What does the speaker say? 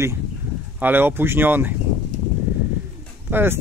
Ale opóźniony. To jest